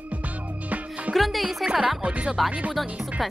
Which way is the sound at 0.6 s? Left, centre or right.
Right.